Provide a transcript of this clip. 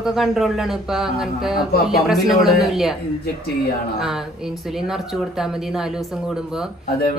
ഒക്കെ കൺട്രോളിലാണ് ഇപ്പൊ, അങ്ങനത്തെ വലിയ പ്രശ്നങ്ങളൊന്നുമില്ല. ഇൻജെക്ട് ചെയ്യണോ? ആ, ഇൻസുലിൻ നിറച്ചു കൊടുത്താൽ മതി 4 ദിവസം കൂടുമ്പോ.